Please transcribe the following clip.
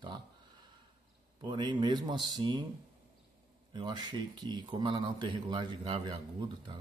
Tá? Porém, mesmo assim, eu achei que, como ela não tem regulagem de grave e agudo, tá?